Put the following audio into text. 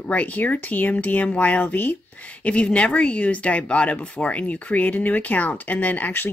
Right here, TMDMYLV. If you've never used Ibotta before and you create a new account and then actually